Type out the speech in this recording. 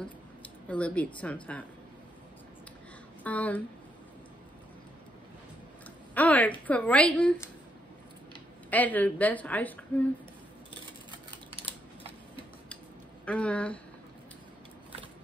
A little bit sometimes. Alright, for rating as the best ice cream.